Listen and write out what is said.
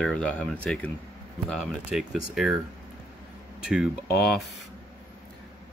There without having to take this air tube off.